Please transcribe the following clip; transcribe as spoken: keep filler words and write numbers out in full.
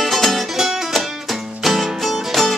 (no speech)